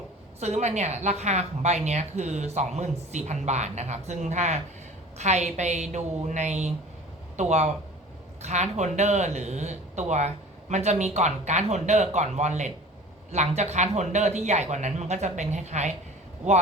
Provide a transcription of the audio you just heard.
ซื้อมาเนี่ย ราคาของใบเนี้ยคือ 24,000 บาทนะครับ ซึ่งถ้าใครไปดูใน ตัว card holder หรือตัวมันจะมีก่อน card holder ก่อน wallet หลังจาก card holder ที่ใหญ่กว่านั้นมันก็จะเป็นคล้ายๆ